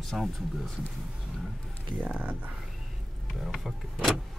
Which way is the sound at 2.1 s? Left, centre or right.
Right.